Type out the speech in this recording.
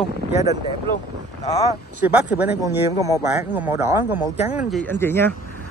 Gia đình đẹp luôn. Đó, Spark thì bên em còn nhiều, còn màu bạc, còn màu đỏ, còn màu trắng anh chị nha.